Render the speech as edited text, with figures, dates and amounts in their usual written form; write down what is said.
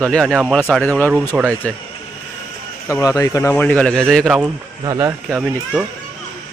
झाले आणि आम्हाला 9:30ला रूम सोडायचं आहे, त्यामुळे आता इकडनं आम्हाला निघायला घ्यायचा. एक राऊंड झाला की आम्ही निघतो.